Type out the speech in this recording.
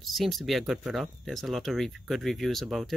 Seems to be a good product. There's a lot of good reviews about it.